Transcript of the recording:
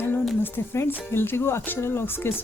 Hello, ನಮಸ್ತೆ friends, ಎಲ್ರಿಗೂ ಅಕ್ಷರ ವ್ಲಾಗ್ಸ್ಗೆ.